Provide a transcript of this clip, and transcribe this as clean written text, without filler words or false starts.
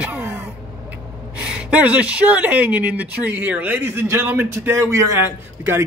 There's a shirt hanging in the tree here. Ladies and gentlemen, today we are at, we got to